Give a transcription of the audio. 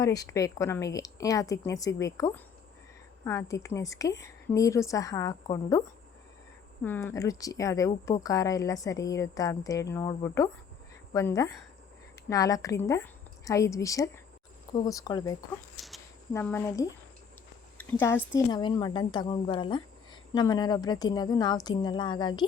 ಎಷ್ಟು ಬೇಕು ನಮಗೆ, ಯಾವ ತಿಕ್ನೆಸ್ಸಿಗೆ ಬೇಕು ಆ ತಿಕ್ನೆಸ್ಗೆ ನೀರು ಸಹ ಹಾಕ್ಕೊಂಡು, ರುಚಿ ಅದೇ ಉಪ್ಪು ಖಾರ ಎಲ್ಲ ಸರಿ ಇರುತ್ತಾ ಅಂತೇಳಿ ನೋಡಿಬಿಟ್ಟು ಒಂದು 4ರಿಂದ 5 ವಿಷಲ್ ಕೂಗಿಸ್ಕೊಳ್ಬೇಕು. ನಮ್ಮನೇಲಿ ಜಾಸ್ತಿ ನಾವೇನು ಮಟನ್ ತಗೊಂಡು ಬರೋಲ್ಲ, ನಮ್ಮ ಮನೆಯವರೊಬ್ಬರೇ ತಿನ್ನೋದು, ನಾವು ತಿನ್ನಲ್ಲ. ಹಾಗಾಗಿ.